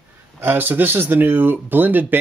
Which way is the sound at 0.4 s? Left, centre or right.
Right.